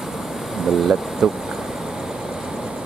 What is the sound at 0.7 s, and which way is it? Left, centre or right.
Speech, centre.